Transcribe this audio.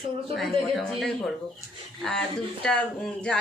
মোটাই করবো। আর দুধটা।